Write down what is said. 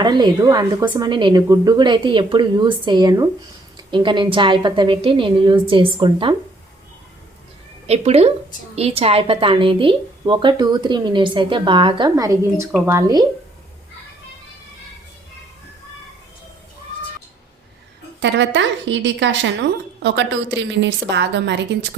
వాడలేదు. అందుకోసమని నేను గుడ్డు కూడా అయితే ఎప్పుడు యూజ్ చేయను. ఇంకా నేను చాయ్ పత్తా పెట్టి నేను యూజ్ చేసుకుంటాం. ఇప్పుడు ఈ చాయ్ పత్తా అనేది ఒక 2-3 మినిట్స్ అయితే బాగా మరిగించుకోవాలి. తర్వాత ఈ డికాషను ఒక 2-3 మినిట్స్ బాగా మరిగించుకు.